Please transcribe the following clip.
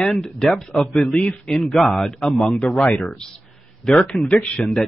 And depth of belief in God among the writers. Their conviction that